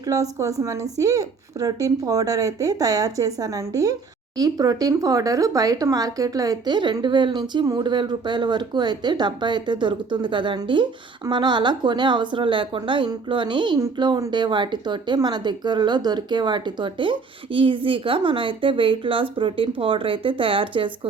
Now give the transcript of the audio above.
Loss కోసం అనేసి protein powder అయితే తయారు చేశానండి. ఈ ప్రోటీన్ పౌడరు బయట మార్కెట్లో అయితే 2000 నుంచి 3000 రూపాయల వరకు అయితే డబ్బా అయితే దొరుకుతుంది కదండి. మనం అలా కొనే అవసరం లేకుండా ఇంట్లో ఉండే వాటితోటి, మన దగ్గరలో దొరికే వాటితోటి ఈజీగా మనం అయితే weight loss protein powder అయితే తయారు చేసుకో.